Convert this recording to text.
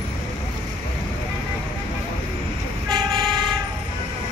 (no speech)